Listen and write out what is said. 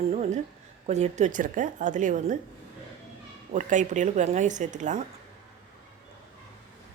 வந்து கொஞ்சம் எடுத்து வச்சுருக்கேன். அதிலே வந்து ஒரு கைப்பிடி அளவுக்கு வெங்காயம் சேர்த்துக்கலாம்.